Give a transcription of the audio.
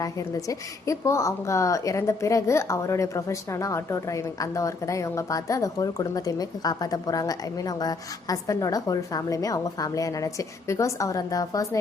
இருந்துச்சு. இப்போது அவங்க இறந்த பிறகு அவருடைய ப்ரொஃபஷனான ஆட்டோ டிரைவிங் அந்த ஒர்க்கை தான் இவங்க பார்த்து அந்த ஹோல் குடும்பத்தையுமே காப்பாற்ற போகிறாங்க. ஐ மீன் அவங்க ஹஸ்பண்டோட ஹோல் ஃபேமிலியுமே அவங்க ஃபேமிலியாக நினச்சி, because அவர் அந்த ஃபர்ஸ்ட்.